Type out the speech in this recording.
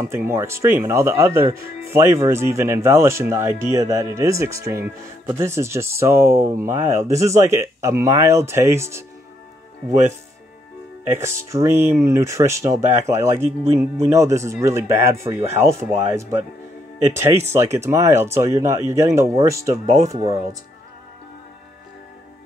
Something more extreme, and all the other flavors even embellish in the idea that it is extreme, but this is just so mild. This is like a mild taste with extreme nutritional backlight. Like, we know this is really bad for you health-wise, but it tastes like it's mild, so you're getting the worst of both worlds.